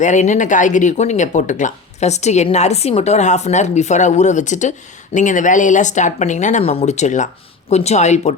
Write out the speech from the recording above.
வேறு என்னென்ன காய்கறி இருக்கோ நீங்கள் போட்டுக்கலாம். ஃபஸ்ட்டு என்ன அரிசி மட்டும் ஒரு half an hour பிஃபோராக ஊற வச்சுட்டு நீங்கள் இந்த வேலையெல்லாம் ஸ்டார்ட் பண்ணிங்கன்னா நம்ம முடிச்சிடலாம். கொஞ்சம் ஆயில் போட்டு.